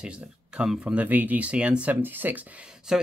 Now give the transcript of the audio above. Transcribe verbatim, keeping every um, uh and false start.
That come from the V G C N seventy-six. So.